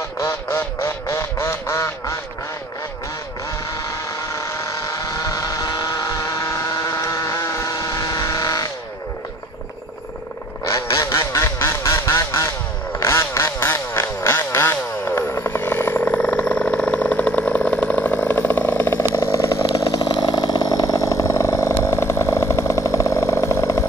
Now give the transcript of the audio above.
(no speech)